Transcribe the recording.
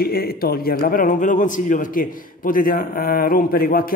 E toglierla, però non ve lo consiglio perché potete rompere qualche.